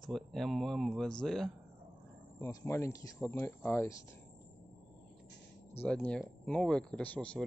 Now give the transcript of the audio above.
ММВЗ. У нас маленький складной аист. Заднее новое колесо.